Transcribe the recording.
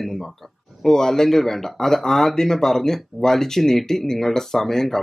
എന്ന് നോക്കാം. ഓ, അല്ലെങ്കിൽ വേണ്ട, അത് ആദ്യമേ പറഞ്ഞ് വലിച്ചു നീട്ടി നിങ്ങളുടെ സമയം.